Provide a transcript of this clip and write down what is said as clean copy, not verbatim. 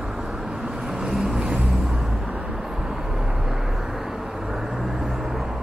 (no speech)